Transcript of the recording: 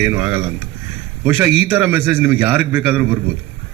ಏನೂ ಆಗಲ್ಲ ಅಂತ. ಬಹುಶಃ ಈ ಥರ ಮೆಸೇಜ್ ನಿಮಗೆ ಯಾರಿಗೆ ಬೇಕಾದರೂ ಬರ್ಬೋದು.